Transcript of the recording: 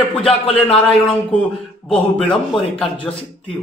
ପୂଜା କଲେ ନାରାୟଣଙ୍କୁ ବହୁ ବିଳମ୍ବରେ କାର୍ଯ୍ୟ ସିଦ୍ଧି।